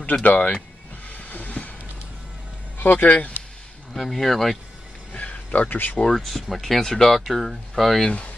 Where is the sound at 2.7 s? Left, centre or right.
Left.